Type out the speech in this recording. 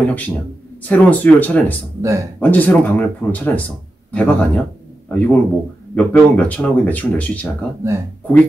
혁신이야. 새로운 수요를 찾아냈어. 네. 완전 새로운 박물품을 찾아냈어. 대박 아니야? 아, 이걸 뭐 몇백억 몇천억의 매출을 낼 수 있지 않을까? 네. 고객.